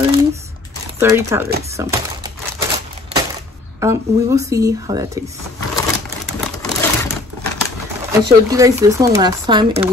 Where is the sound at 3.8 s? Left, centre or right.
Centre.